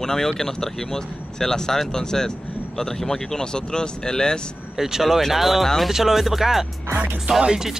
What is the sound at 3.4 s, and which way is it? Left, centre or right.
Speech, left.